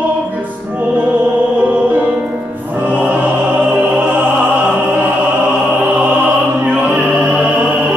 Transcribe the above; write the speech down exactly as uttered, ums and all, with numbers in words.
Весну.